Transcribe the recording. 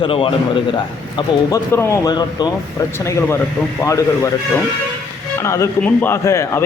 தேற்றரவாளன் வருகிறார். அப்போ உபத்திரவம் வரட்டும், பிரச்சனைகள் வரட்டும், பாடுகள் வரட்டும், ஆனால் அதற்கு முன்பாக.